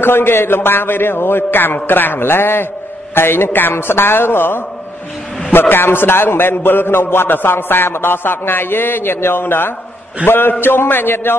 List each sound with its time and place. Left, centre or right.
0.0 s a man's voice: left